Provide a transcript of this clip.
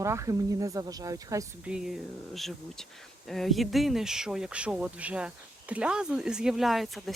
Мурахи мені не заважають, хай собі живуть. Єдине, що якщо от вже тля з'являється десь.